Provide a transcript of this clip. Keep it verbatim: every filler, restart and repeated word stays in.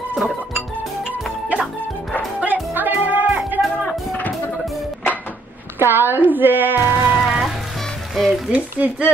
ちょっと待って。よいしょ。これで完成。完成。えー、実質。